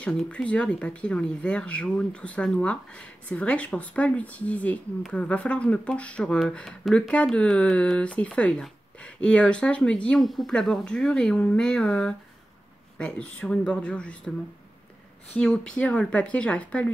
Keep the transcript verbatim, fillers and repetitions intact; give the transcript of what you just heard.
J'en ai plusieurs, des papiers dans les verts, jaunes, tout ça noir. C'est vrai que je pense pas l'utiliser. Donc, euh, va falloir que je me penche sur euh, le cas de ces feuilles-là. Et euh, ça, je me dis, on coupe la bordure et on le met euh, ben, sur une bordure, justement. Si au pire, le papier, j'arrive pas à l'utiliser.